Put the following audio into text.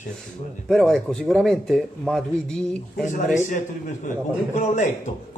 Però ecco, sicuramente Matuidi, Emre. Letto, comunque l'ho letto.